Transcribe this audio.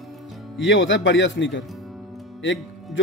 ये होता है बढ़िया स्नीकर। एक जो।